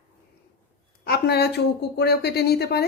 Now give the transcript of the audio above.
আপনারা চৌকো করেও কেটে নিতে পারেন।